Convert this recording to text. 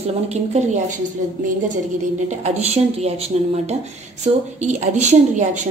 మన కెమికల్ రియాక్షన్స్లో మెయిన్గా జరిగేది ఏంటంటే అడిషన్ రియాక్షన్ అనమాట. సో ఈ అడిషన్ రియాక్షన్.